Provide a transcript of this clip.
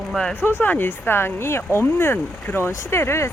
정말 소소한 일상이 없는 그런 시대를.